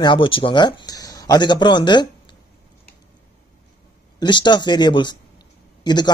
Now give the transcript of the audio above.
ஞாபகம் வச்சுக்கோங்க. அதுக்கப்புறம் வந்து list of variables, இதுக்கான.